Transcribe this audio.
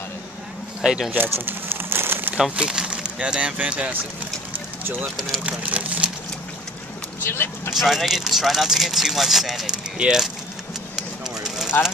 How you doing, Jackson? Comfy? Goddamn fantastic. Jalapeno crunches. Try not to get too much sand in here. Yeah. Don't worry about it. I don't.